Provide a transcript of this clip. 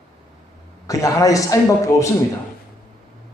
그냥 하나의 사인밖에 없습니다.